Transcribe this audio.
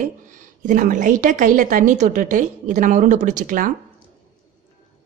இது நம்ம லைட்டாக கையில் தண்ணி தொட்டுட்டு இதை நம்ம உருண்டை பிடிச்சிக்கலாம்.